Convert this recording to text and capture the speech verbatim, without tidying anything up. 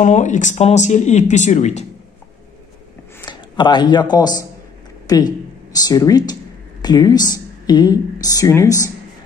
Exponentielle i pi sur huit راه هي cos pi sur huit plus i sinus.